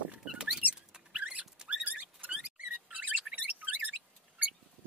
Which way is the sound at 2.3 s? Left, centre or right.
Right.